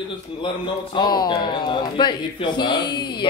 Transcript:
You just let him know it's not okay, and then he'd feel bad.